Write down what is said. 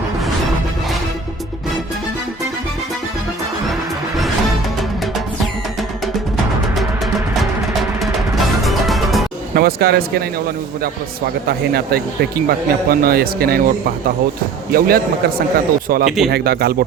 नमस्कार, SK9 Yeola न्यूजमध्ये आपलं स्वागत आहे आणि आता एक ब्रेकिंग बातमी आपण SK9वर पाहत आहोत. येवल्यात मकर संक्रांत उत्सवाला पुन्हा एकदा गालबोट.